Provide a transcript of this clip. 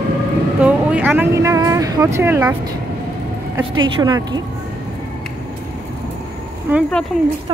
তো ওই আনাগনিনা হচ্ছে লাস্ট স্টেশন আর কি। আমি প্রথম বুঝতাম।